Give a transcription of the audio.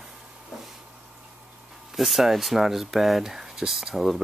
This side's not as bad, just a little bit.